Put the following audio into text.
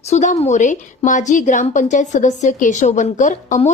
सुदाम मोरे, माजी ग्रामपंचायत सदस्य केशव बनकर, अमोल.